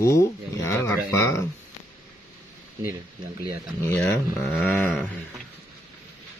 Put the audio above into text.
Ya, larva. Ini loh yang kelihatan. Ya, nah.